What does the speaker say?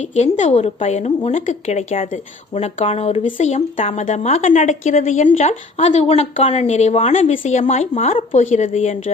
எந்த ஒரு பயனும் உனக்கு கிடைக்காது. உனக்கான ஒரு விஷயம் தாமதமாக நடக்கிறது என்றால் அது உனக்கான நிறைவான விஷயமாய் மாறப்போகிறது என்று.